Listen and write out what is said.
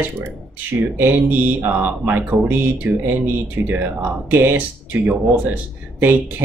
Password to any my colleague, to the guest, to your office. They